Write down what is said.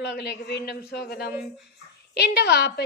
വ്ളോഗിലേക്ക് വീണ്ടും സ്വാഗതം. എന്റെ വാപ്പ.